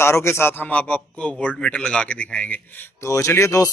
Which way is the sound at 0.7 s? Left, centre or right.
Centre.